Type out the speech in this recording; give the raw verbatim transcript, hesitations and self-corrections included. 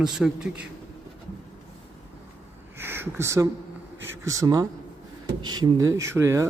Söktük. Şu kısım, şu kısma şimdi şuraya.